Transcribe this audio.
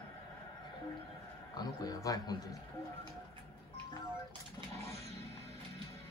あの子やばい、本当に。